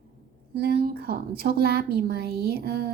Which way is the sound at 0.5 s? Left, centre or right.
Right.